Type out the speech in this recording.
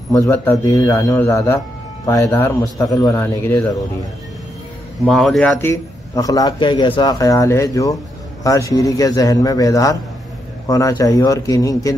मुस्बत तब्दीली लाने और ज़्यादा पायदार मुस्तकिल बनाने के लिए ज़रूरी है। माहौलियाती अखलाक का एक ऐसा ख़याल है जो हर शहरी के ज़हन में बेदार होना चाहिए और किन्हीं किन।